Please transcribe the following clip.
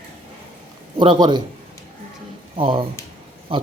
ওরা করে? জি। ও।